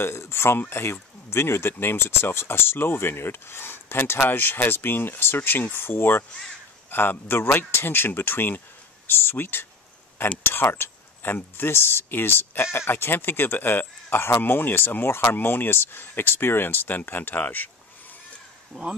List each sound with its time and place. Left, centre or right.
0.0 s speech: left
18.7 s speech: right